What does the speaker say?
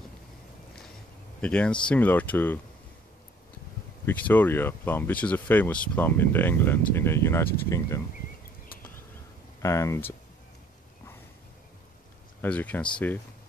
Again, similar to Victoria plum, which is a famous plum in the England, in the United Kingdom. And as you can see,